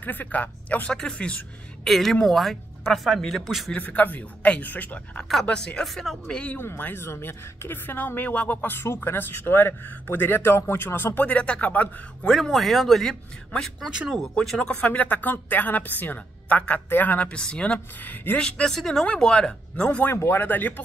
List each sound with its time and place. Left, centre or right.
0.0 s a woman's voice: left
1.9 s speech: centre
3.7 s a woman's voice: left
5.3 s speech: centre
6.6 s a woman's voice: left
12.3 s speech: centre
13.8 s speech: centre
14.4 s speech: centre
14.7 s a woman's voice: centre
18.0 s a woman's voice: left
18.4 s speech: centre
20.1 s a woman's voice: left
20.4 s a woman's voice: left